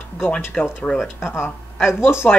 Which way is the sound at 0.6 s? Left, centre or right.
Left.